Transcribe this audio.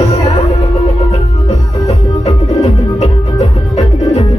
(no speech)